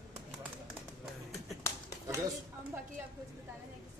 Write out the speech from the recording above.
हम बाकी आपको कुछ बताना है।